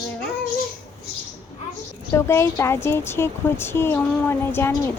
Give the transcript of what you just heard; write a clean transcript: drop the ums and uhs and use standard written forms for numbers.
તો ગાઈસ, આજે છે ખુશી, હું અને જાનવી.